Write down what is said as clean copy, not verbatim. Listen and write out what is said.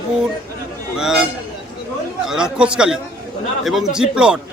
রাক্ষসখালী এবং G plot.